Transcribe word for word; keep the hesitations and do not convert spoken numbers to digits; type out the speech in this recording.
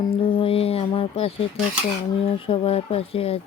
বন্ধু হয়ে আমার পাশে থাকো, আমিও সবার পাশে আছি।